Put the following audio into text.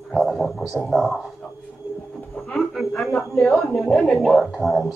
None of it was enough. I'm not. No, no, no, no, no. There were times.